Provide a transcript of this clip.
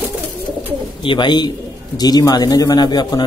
ये भाई जीरी मादिन है जो मैंने अभी आपको।